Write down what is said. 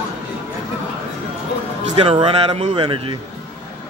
Just gonna run out of move energy.